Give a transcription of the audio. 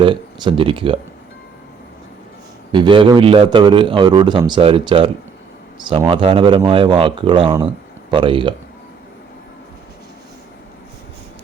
സഞ്ചരിക്കുക. വിവേകമില്ലാത്തവർ അവരോട് സംസാരിച്ചാൽ സമാധാനപരമായ വാക്കുകളാണ് പറയുക.